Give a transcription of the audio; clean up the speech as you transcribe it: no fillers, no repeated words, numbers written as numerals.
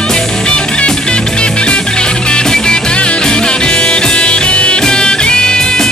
(no speech)